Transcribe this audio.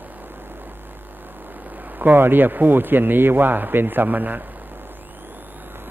ก็เรียกผู้เช่นนี้ว่าเป็นสมณะ